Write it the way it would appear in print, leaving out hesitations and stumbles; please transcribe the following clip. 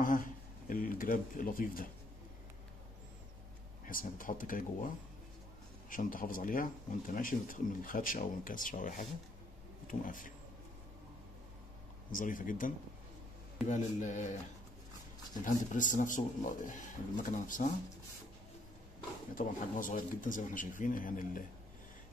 الجراب اللطيف ده، بحيث انها تتحط كده جواها عشان تحافظ عليها وانت ماشي من الخدش أو من الكسر أو اي حاجة، وتقوم قافل. ظريفة جدا. بقى لل hand press نفسه، المكنه نفسها طبعا حجمها صغير جدا زي ما إحنا شايفين، يعني.